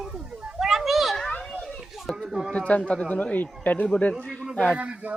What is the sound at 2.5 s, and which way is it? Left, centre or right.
A man's voice, left.